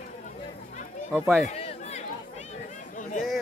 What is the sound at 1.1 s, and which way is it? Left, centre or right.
Speech, centre.